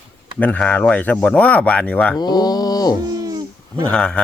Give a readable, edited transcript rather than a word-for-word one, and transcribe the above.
แม่น500ซะบ่น้อบาดนี้วะ โอ้ 5